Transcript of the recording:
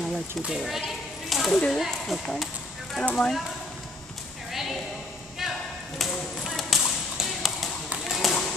I'll let you do it. I can do this. That's fine. I don't mind. Okay, ready? Go. 1, 2, 3.